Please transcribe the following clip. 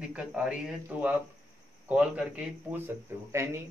दिक्कत आ रही है तो आप कॉल करके पूछ सकते हो। एनी।